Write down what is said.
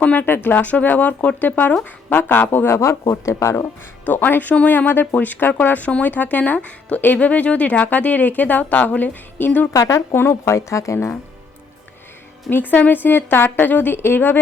একটা গ্লাসও ব্যবহার করতে পারো বা কাপও ব্যবহার করতে পারো। তো অনেক সময় আমাদের পরিষ্কার করার সময় থাকে না, তো এইভাবে যদি ঢাকা দিয়ে রেখে দাও তাহলে ইঁদুর কাটার কোনো ভয় থাকে না। মিক্সার মেশিনের তারটা যদি এইভাবে